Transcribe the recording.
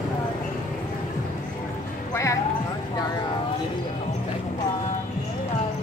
Quay anh. Giờ gì đi.